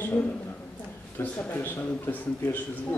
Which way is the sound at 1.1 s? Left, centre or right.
Left.